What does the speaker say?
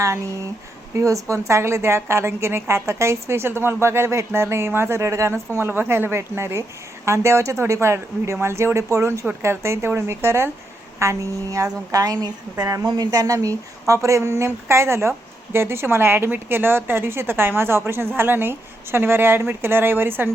आणि व्ह्यूज पण चांगले द्या, कारण की नाही का आता काही स्पेशल तुम्हाला बघायला भेटणार नाही, माझं रडगाणंच तुम्हाला बघायला भेटणार आहे. आणि देवाचे थोडेफार व्हिडिओ मला जेवढे पळून शूट करता येईल तेवढे मी करेल. आणि अजून काय नाही सांगता येणार. मम्मी त्यांना मी नेमकं काय झालं, ज्या दिवशी मला ॲडमिट केलं त्या दिवशी तर काय माझं ऑपरेशन झालं नाही. शनिवारी ॲडमिट केलं, रविवारी संडे.